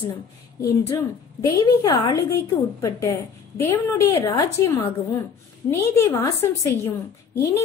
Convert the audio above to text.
என்றும் தெய்வீக ஆளுகைக்கு உட்பட்ட தேவனுடைய ராஜ்யமாகவும் நீதி வாசம் செய்யும் இனி.